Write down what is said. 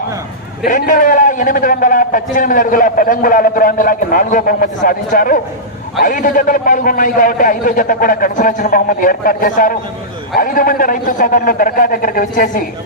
2818 అడుగుల 10 అంగుళాల దూరాన్ని లాగి నాలుగో బహుమతి సాధించారు. 5 జతలు పాల్గొన్నాయి కాబట్టి ఐదో జత కూడా కన్సలేషన్ బహుమతి ఏర్పాటు చేశారు. 5 మంది రైతు సోదరులు దర్గా దగ్గరికి విచ్చేసి.